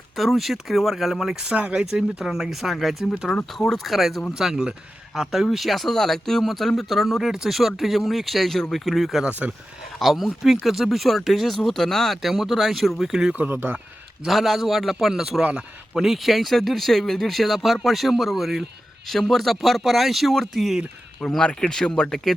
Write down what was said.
तरुण शेतकरी वर्गाला मला एक सांगायचं आहे मित्रांना की सांगायचं मित्रांनो, थोडंच करायचं पण चांगलं. आता विषय असा झाला की तुम्ही म्हणताल मित्रांनो, रेटचं शॉर्टेज आहे म्हणून 180 रुपये किलो विकत असेल. अहो मग पिंकचं बी शॉर्टेजच होतं ना, त्यामुळे तर 80 रुपये किलो विकत होता. झालं आज वाढला 50 रुपये आला, पण 180 150 येईल, 150चा फार फार 100वर येईल, 100चा फार फार 80वरती येईल, पण मार्केट 100%